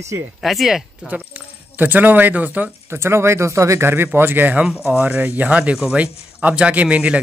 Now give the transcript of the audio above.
ऐसी है। तो चलो भाई दोस्तों, अभी घर भी पहुंच गए हम। और यहाँ देखो भाई अब जाके मेहंदी लग।